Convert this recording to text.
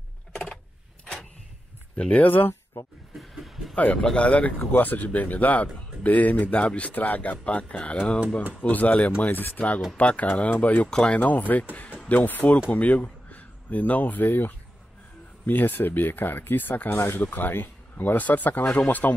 Beleza? Aí, ó, pra galera que gosta de BMW, BMW estraga pra caramba, os alemães estragam pra caramba, e o Klein não veio, deu um furo comigo e não veio me receber, cara. Que sacanagem do Klein. Agora só de sacanagem eu vou mostrar um